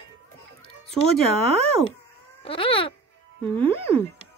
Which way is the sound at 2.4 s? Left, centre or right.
Centre.